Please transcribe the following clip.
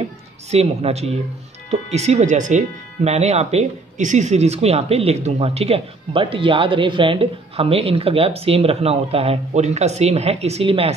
Same होना चाहिए। तो इसी वजह से मैंने यहाँ पे इसी सीरीज़ को यहाँ पे लिख दूंगा, ठीक है। बट याद रहे फ्रेंड, हमें इनका गैप सेम रखना होता है और इनका सेम है, इसीलिए मैं।